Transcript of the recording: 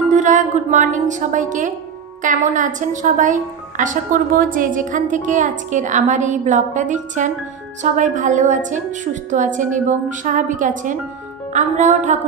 বন্ধুরা, good morning সবাইকে। কেমন আছেন সবাই? আশা করব যে যেখান থেকে আজকের আমার এই ব্লগটা দেখছেন সবাই ভালো আছেন, সুস্থ আছেন এবং স্বাভাবিক আছেন। আমরাও ঠাকুর